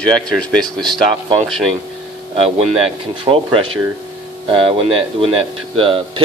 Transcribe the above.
Injectors basically stop functioning when that control pressure, when that